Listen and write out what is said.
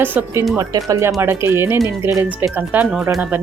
ಸೊಪ್ಪಿನ ಮೊಟ್ಟೆ ಪಲ್ಯ ಮಾಡೋಕ್ಕೆ ಏನೇನು ಇಂಗ್ರೀಡಿಯೆಂಟ್ಸ್ ಬೇಕಂತ ನೋಡೋಣ ಬನ್ನಿ.